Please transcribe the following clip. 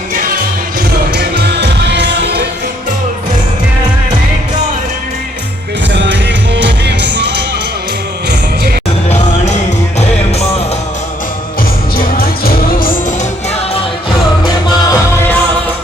તું તો સત્યને કારણે વેચાણી મોરી માં, કલ્યાણી રે માં. જ્યાં જોઉં ત્યાં જોગ માયા.